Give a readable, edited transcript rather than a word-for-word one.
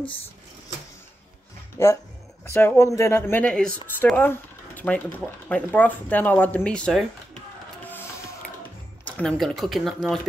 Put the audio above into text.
Yeah. So all I'm doing at the minute is stir to make the broth. Then I'll add the miso, and I'm going to cook in that nice.